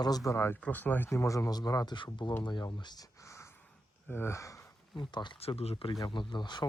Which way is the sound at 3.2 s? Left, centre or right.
Left.